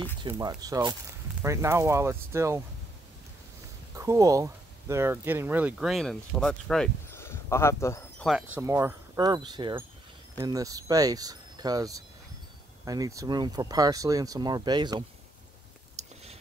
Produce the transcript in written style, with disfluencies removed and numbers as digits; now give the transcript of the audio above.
Too much. So right now, while it's still cool, they're getting really green, and so that's great. I'll have to plant some more herbs here in this space because I need some room for parsley and some more basil.